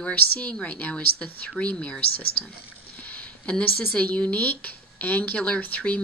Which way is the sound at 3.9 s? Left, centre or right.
Left.